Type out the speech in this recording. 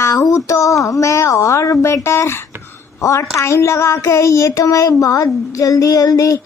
चाहूँ तो मैं और बेटर और टाइम लगा के, ये तो मैं बहुत जल्दी जल्दी।